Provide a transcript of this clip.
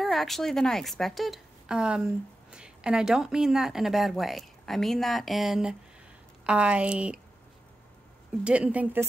Actually than I expected. And I don't mean that in a bad way. I mean that in I didn't think this